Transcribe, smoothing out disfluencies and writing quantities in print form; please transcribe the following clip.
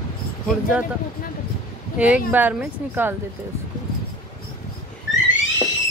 उड़ जाता, एक बार में निकाल देते उसको।